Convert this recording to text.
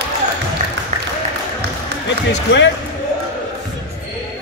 Victory square.